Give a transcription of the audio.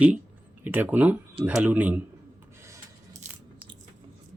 এটা কোনো ভ্যালু নেই।